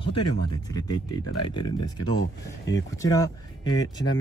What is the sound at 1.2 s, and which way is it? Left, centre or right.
Speech, left.